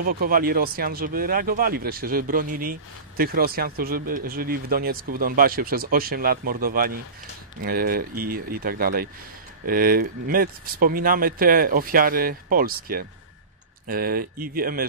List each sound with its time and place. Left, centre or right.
0.0 s speech: right